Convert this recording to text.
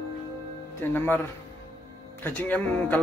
Te namar ka jingim ka.